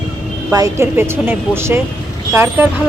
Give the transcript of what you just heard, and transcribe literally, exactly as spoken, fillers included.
বাইকের পেছনে বসে। কার কার ভালো।